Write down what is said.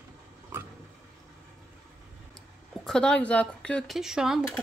O kadar güzel kokuyor ki şu an bu